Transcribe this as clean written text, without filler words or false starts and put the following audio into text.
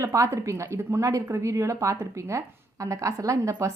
பார்த்துருப்பீங்க, இதுக்கு முன்னாடி இருக்கிற வீடியோவில் பார்த்துருப்பீங்க. அந்த காசெல்லாம் இந்த பர்ஸ்.